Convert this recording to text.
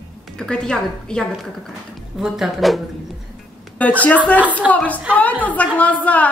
Какая-то ягодка какая-то. Вот так она выглядит. Честное слово, что это за глаза?